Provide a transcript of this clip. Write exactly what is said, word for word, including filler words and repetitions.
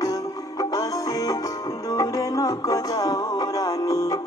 असे दूर नको जाऊ राणी.